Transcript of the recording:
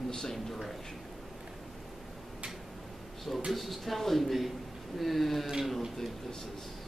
In the same direction. So this is telling me, I don't think this is.